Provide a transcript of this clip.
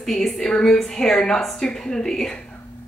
Beast, it removes hair, not stupidity.